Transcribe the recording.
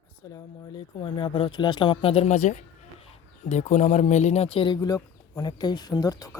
আসসালামু আলাইকুম, আমি আবারও চলে আসলাম আপনাদের মাঝে। দেখুন আমার মেলিনা চেরিগুলো অনেকটাই সুন্দর থোকা।